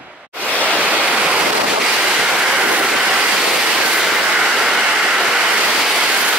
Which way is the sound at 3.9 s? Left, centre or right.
Centre.